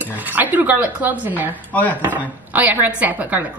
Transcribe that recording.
I threw garlic cloves in there. Oh yeah, that's fine. Oh yeah, I forgot to say I put garlic